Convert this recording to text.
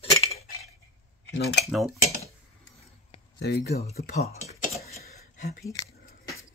Nope. Nope. There you go, the Pog. Happy?